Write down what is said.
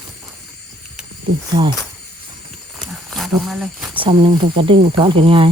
ดินทราย อ่ะ ตัดออกมาเลย ซ้ำหนึ่งเพิ่นก็ดึงถอนขึ้นง่าย